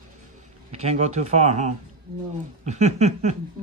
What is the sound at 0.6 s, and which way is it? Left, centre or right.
Speech, centre.